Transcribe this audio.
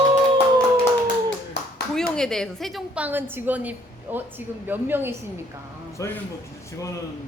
고용에 대해서 세종빵은 직원이 지금 몇 명이십니까? 저희는 뭐 직원은.